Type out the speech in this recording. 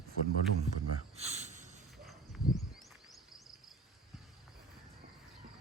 ฝนบ่ลงเพิ่นว่า